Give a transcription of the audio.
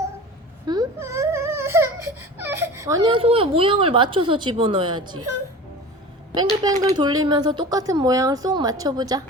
응? 아니야, 소야, 모양을 맞춰서 집어넣어야지. 뱅글뱅글 돌리면서 똑같은 모양을 쏙 맞춰보자.